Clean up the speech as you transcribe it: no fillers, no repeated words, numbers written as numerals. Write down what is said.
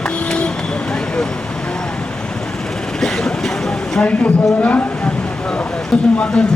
Thank you సోదరా. మాట్లాడు.